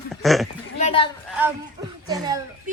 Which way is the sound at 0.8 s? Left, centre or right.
Centre.